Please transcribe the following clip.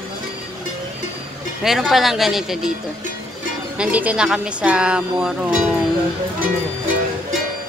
Meron palang ganito dito. Nandito na kami sa Morong.